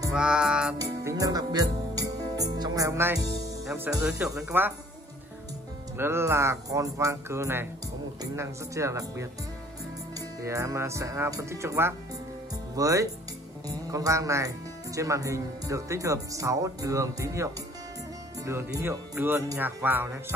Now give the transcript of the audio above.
Và tính năng đặc biệt trong ngày hôm nay em sẽ giới thiệu đến các bác, đó là con vang cơ này có một tính năng rất là đặc biệt. Thì em sẽ phân tích cho các bác. Với con vang này, trên màn hình được tích hợp 6 đường tín hiệu đưa nhạc vào nhé.